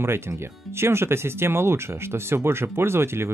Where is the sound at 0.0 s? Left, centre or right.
Right.